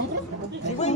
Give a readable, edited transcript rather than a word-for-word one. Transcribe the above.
Sí, güey.